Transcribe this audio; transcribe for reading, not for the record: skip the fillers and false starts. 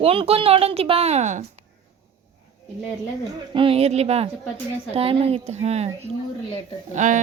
ಉಣ್ಕೊಂಡು ನೋಡಂತಿ ಬಾ. ಇಲ್ಲೇ ಇರ್ಲದ. ಹ್ಞೂ, ಇರಲಿ ಬಾ. ಚಪಾತಿನ. ಟೈಮ್ ಆಗೈತೆ. ಹಾಂ. 3 ಲೀಟರ್.